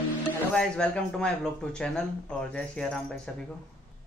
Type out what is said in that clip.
Hello guys, welcome to my vlog to channel और जय सिया राम भाई सभी को।